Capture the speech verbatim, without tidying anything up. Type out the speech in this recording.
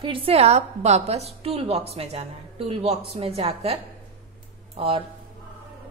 फिर से आप वापस टूल बॉक्स में जाना है। टूल बॉक्स में जाकर और।